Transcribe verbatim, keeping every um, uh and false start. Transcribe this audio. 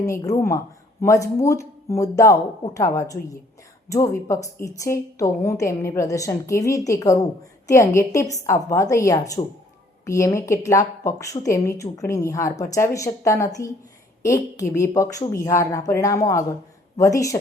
ગૃહમાં મજબૂત મુદ્દાઓ ઉઠાવવા જોઈએ. જો વિપક્ષ ઈચ્છે તો હું તેમને પ્રદર્શન કેવી રીતે કરવું તે અંગે ટિપ્સ આપવા તૈયાર છું. પીએમએ કેટલાક પક્ષો તેમની ચૂંટણીની હાર પચાવી શકતા નથી. એક કે બે પક્ષો બિહારના પરિણામો આગળ વધી શકે.